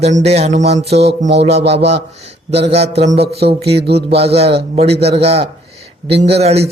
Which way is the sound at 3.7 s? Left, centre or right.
Right.